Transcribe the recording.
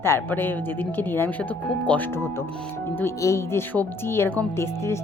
তারপরে যেদিনকে নিরামিষ হতো খুব কষ্ট হতো, কিন্তু এই যে সবজি এরকম টেস্টি।